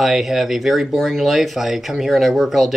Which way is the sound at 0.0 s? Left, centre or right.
Centre.